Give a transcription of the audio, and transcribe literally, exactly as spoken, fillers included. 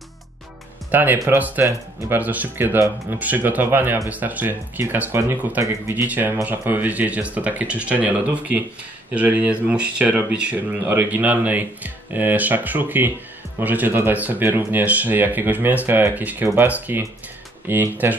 Tanie, proste i bardzo szybkie do przygotowania. Wystarczy kilka składników, tak jak widzicie, można powiedzieć, jest to takie czyszczenie lodówki. Jeżeli nie musicie robić oryginalnej szakszuki, możecie dodać sobie również jakiegoś mięska, jakieś kiełbaski i też